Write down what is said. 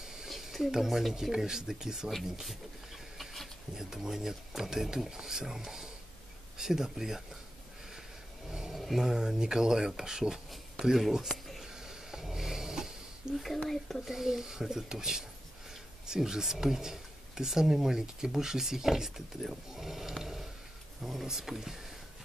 Там маленькие, конечно, такие слабенькие. Я думаю, нет, отойдут все равно. Всегда приятно. На Николая пошел прирост. Николай подарил. Это точно. Ты уже спить. Ты самый маленький, тебе больше всех есть треба. А вона спить.